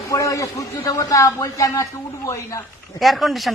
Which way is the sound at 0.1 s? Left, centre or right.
Left.